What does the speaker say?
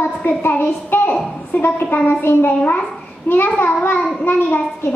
を作ったりしてすごく楽しんでいます。皆さんは何が好き